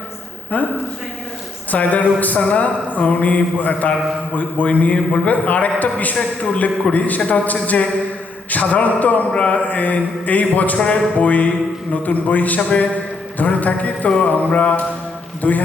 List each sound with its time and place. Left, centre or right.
0.5 s a man's voice: left
1.7 s a man's voice: left
5.3 s a man's voice: left
8.4 s a sound: left
9.5 s a man's voice: left